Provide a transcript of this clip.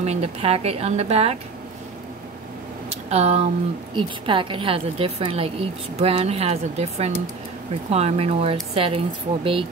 In the packet on the back. Each packet has a different, like each brand has a different requirement or settings for baking.